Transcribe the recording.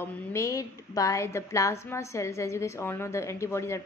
made by the plasma cells. As you guys all know, the antibodies are